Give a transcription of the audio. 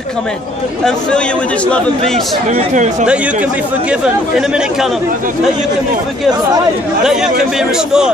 Come in and fill you with His love and peace. That you can be forgiven. In a minute, Callum. That you can be forgiven. That you can be restored.